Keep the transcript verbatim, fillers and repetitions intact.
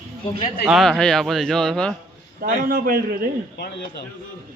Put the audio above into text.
હા હે, આ બધા જો ખરા. તારો ના પહેલ રહ્યો છે. પાણી લેતા.